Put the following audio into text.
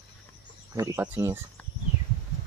Yot ipat singias.